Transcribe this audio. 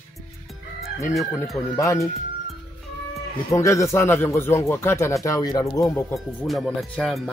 Mimi huku nipo nyumbani. Nipongeze sana viongozi wangu wa kata na tawi la Lugombo kwa kuvuna mwanachama.